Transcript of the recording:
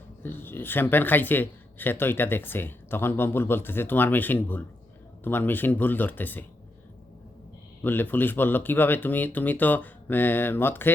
Champagne খাইছে, সে তো এটা দেখছে। তখন বম্বুল বলতেছে, তোমার মেশিন ভুল, তোমার মেশিন ভুল ধরতেছে। বললে পুলিশ বলল, কীভাবে তুমি তো মদ খেয়ে।